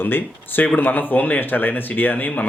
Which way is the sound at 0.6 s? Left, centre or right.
Left.